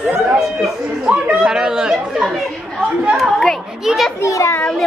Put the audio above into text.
How do I look? Great. You just need a little.